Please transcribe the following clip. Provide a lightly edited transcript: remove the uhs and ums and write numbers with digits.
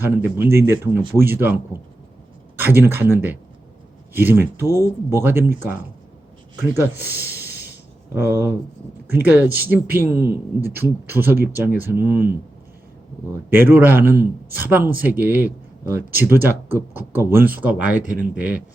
하는데 문재인 대통령 보이지도 않고 가기는 갔는데 이러면 또 뭐가 됩니까? 그러니까 시진핑 주석 입장에서는 내로라하는 서방 세계의 지도자급 국가 원수가 와야 되는데.